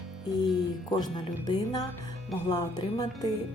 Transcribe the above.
І кожна людина могла отримати.